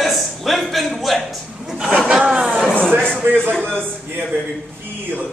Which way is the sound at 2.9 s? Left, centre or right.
Centre.